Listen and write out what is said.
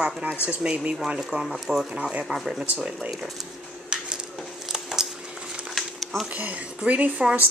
And it just made me want to go on my book, and I'll add my ribbon to it later. Okay, Greeting Form.